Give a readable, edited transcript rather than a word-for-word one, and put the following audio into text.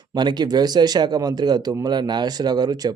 మనకి వ్యవసాయ శాఖ మంత్రిగా తుమ్మల నాగేశ్వరరావు గారు.